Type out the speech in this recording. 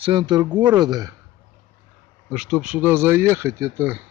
Центр города. А чтоб сюда заехать, это